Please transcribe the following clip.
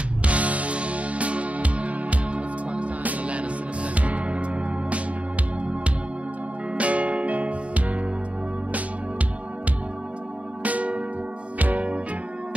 Once upon a time in Atlanta, Cineplex.